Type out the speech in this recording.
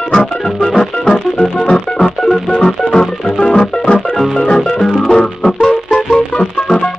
(no speech)